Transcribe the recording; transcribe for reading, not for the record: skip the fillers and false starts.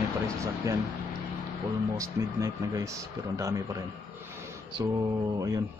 Pa rin sasakyan. Almost midnight na guys, pero ang dami pa rin. So ayun.